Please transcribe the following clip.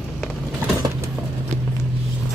(no speech)